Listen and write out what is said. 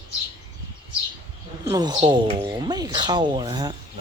โอ้โห ไม่เข้านะฮะ